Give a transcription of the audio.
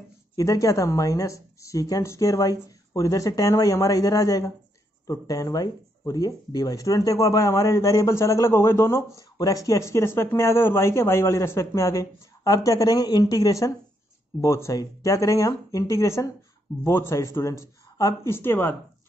इधर क्या था minus secant square Y, और इधर से टेन वाई हमारा इधर आ जाएगा तो टेन वाई और ये D Y. Student देखो अब हमारे वेरिएबल्स अलग अलग हो गए दोनों, और एक्स की एक्स की रेस्पेक्ट में आ गए और वाई के वाई वाली रेस्पेक्ट में आ गए। अब क्या करेंगे, integration both side. क्या करेंगे हम, integration both side students. अब इसके बाद।